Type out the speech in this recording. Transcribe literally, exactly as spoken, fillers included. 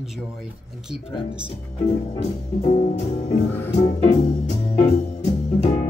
Enjoy and keep practicing.